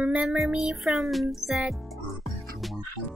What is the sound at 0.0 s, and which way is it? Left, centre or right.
Speech, centre.